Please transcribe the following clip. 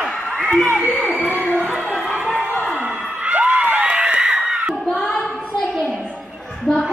Steal by Volando, number 5. 5 seconds.